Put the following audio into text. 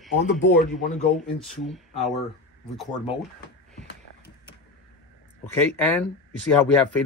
On the board, you want to go into our record mode. Okay, and you see how we have fader.